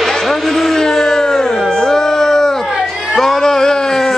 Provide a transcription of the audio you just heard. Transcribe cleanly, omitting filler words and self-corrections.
Happy New Year!